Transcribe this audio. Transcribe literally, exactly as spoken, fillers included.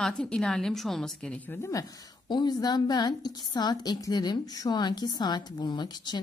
Saatin ilerlemiş olması gerekiyor, değil mi? O yüzden ben iki saat eklerim şu anki saati bulmak için.